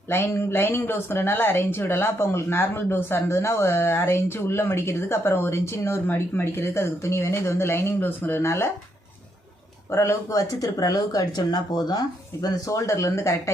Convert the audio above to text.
Lining ப்ளவுஸ்ங்கிறனால அரை inch விடலாம். அப்போ உங்களுக்கு நார்மல் ப்ளவுஸாக இருந்ததுன்னா அரை இன்ச்சு உள்ளே மடிக்கிறதுக்கு, அப்புறம் ஒரு இன்ச்சு இன்னொரு மடிப்பு மடிக்கிறதுக்கு அதுக்கு துணி வேணும். இது வந்து லைனிங் ப்ளவுஸுங்கிறதுனால ஓரளவுக்கு வச்சு திருப்புற அளவுக்கு அடித்தோம்னா போதும். இப்போ இந்த ஷோல்டர்லேருந்து கரெக்டாக.